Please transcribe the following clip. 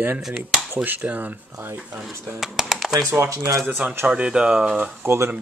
And you push down. I understand. Thanks for watching, guys. That's Uncharted Golden.